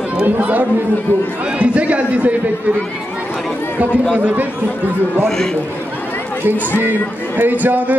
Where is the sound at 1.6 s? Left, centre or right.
Right.